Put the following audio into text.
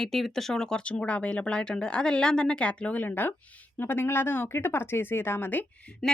Nightie വിത്ത് shawl കുറച്ചും കൂടെ available ആയിട്ടുണ്ട്. അതെല്ലാം തന്നെ കാറ്റലോഗിലുണ്ടാവും. അപ്പോൾ നിങ്ങളത് നോക്കിയിട്ട് പർച്ചേസ് ചെയ്താൽ മതി.